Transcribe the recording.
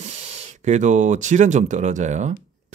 그래도 질은 좀 떨어져요.